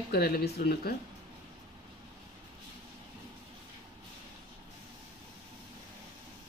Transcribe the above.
करायला विसरू नका.